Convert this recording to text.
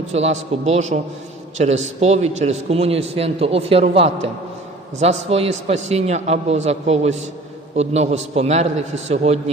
Цю ласку Божу через сповідь, через комунію святу офярувати за своє спасіння або за когось одного з померлих. І сьогодні.